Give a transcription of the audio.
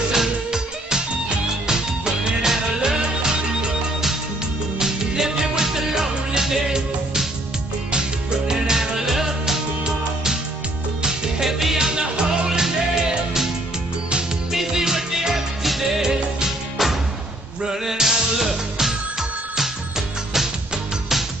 Running out of luck, left you with the loneliness. Running out of luck, heavy on the holiness, busy with the emptiness. Running out of luck.